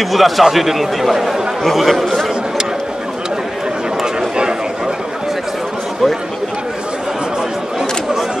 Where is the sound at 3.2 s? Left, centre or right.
Centre.